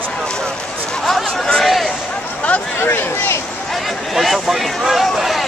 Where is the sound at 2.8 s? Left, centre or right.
Left.